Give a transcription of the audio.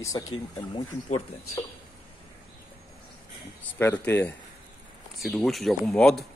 Isso aqui é muito importante. Espero ter sido útil de algum modo.